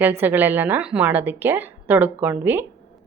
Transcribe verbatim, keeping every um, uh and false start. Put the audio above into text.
ಕೆಲಸಗಳೆಲ್ಲನ ಮಾಡೋದಕ್ಕೆ ತೊಡಗ್ಕೊಂಡ್ವಿ.